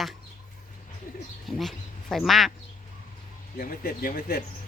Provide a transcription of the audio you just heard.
เห็นไหมสวยมาก ยังไม่เสร็จยังไม่เสร็จ